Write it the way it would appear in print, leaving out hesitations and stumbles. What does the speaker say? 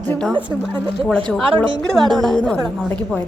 കേട്ടോ. പൂളക്കുണ്ട് എന്ന് പറയും. അവിടേക്ക് പോയത്.